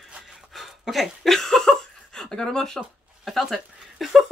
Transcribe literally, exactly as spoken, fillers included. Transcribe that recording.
Okay. I got emotional. I felt it.